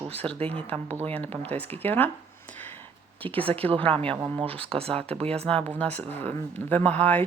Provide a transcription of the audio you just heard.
У середині там було, я не пам'ятаю, скільки грам. Тільки за кілограм я вам можу сказати, бо я знаю, бо в нас вимагають.